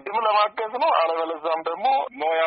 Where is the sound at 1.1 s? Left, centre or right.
Centre.